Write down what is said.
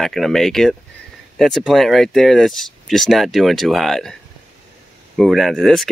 Not gonna make it. That's a plant right there that's just not doing too hot. Moving on to this